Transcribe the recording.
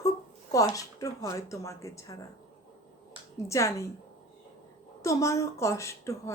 খুব কষ্ট হয় তোমাকে ছাড়া। জানি তোমারও কষ্ট হয়।